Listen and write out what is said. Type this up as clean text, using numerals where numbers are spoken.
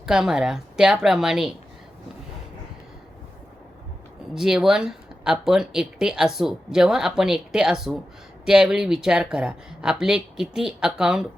मारा. त्याप्रमाणे जेवण आपण एकटे असू, जेव्हा आपण एकटे असू त्यावेळी विचार करा, आपले किती अकाउंट.